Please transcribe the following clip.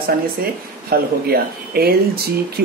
आसानी से हल हो गया। LGQ।